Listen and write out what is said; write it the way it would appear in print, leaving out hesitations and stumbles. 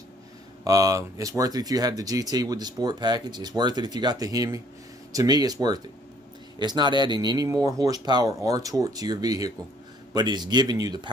It's worth it if you have the GT with the sport package. It's worth it if you got the Hemi. To me, it's worth it. It's not adding any more horsepower or torque to your vehicle, but it's giving you the power.